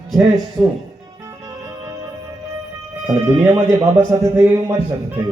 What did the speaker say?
છે શું? અને દુનિયામાં જે બાબા સાથે થયું એવું મારી સાથે થયું.